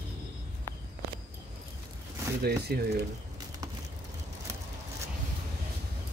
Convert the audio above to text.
এটা এসি হয়ে গেল।